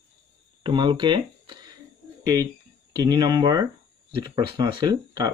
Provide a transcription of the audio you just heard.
তোমালোকে এই 3 নম্বৰ যিটো প্ৰশ্ন আছিল, তাৰ।